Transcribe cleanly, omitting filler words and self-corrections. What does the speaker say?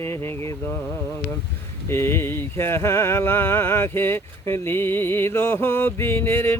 দন। এই খেলা খেলিল দিনের।